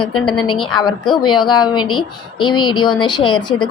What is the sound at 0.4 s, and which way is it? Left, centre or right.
A woman's voice, centre.